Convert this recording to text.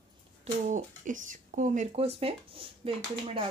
तो इसको मेरे को इसमें भेलपूरी में डाल।